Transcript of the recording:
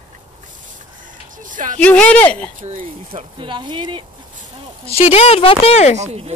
You hit it. Did I hit it? She did, right there.